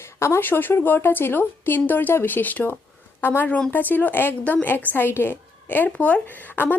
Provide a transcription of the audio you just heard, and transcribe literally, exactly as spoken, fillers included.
আমার শ্বশুর ঘরটা ছিল তিন দরজা বিশিষ্ট। আমার রুমটা ছিল একদম এক সাইডে। এরপর আমার।